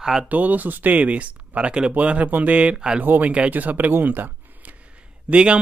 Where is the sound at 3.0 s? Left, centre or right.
Right.